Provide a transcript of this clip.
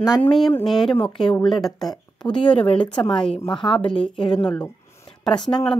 നന്മയും നേരുമൊക്കെ ഉള്ളിടത്ത് പുതിയൊരു വെളിച്ചമായി മഹാബലി എഴുന്നള്ളും. പ്രശ്നങ്ങൾ.